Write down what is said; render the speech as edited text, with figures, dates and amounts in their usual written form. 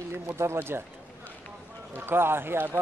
مدرجات. القاعة هي عبارة.